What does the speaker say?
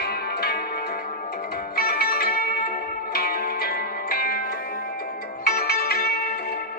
(no speech)